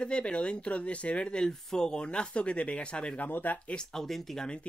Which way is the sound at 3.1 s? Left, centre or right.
Left.